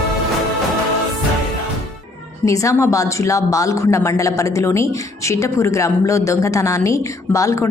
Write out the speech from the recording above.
నిజామాబాద్ జిల్లా బాల్కొండ మండల పరిధిలోని చిట్టపూరు గ్రామంలో దొంగతనాన్ని బాల్కొండ